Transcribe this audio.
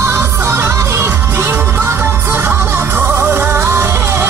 空に凛と立つ花となれ。